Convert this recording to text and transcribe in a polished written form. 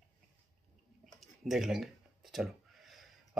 देख लेंगे। तो चलो।